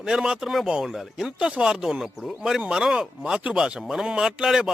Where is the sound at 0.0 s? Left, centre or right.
Centre.